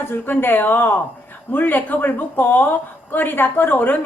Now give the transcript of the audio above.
줄 건데요. 물 4컵을 붓고 끓이다 끓어오르면.